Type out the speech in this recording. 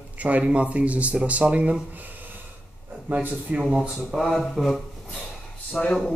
Trading my things instead of selling them. It makes it feel not so bad, but sale.